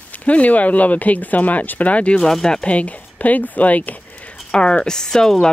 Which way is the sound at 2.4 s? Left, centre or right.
Centre.